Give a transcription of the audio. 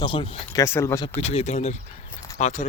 তখন ক্যাসেল বা সব কিছু এই ধরনের পাথরের।